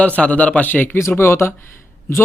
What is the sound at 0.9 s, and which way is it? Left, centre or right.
Speech, left.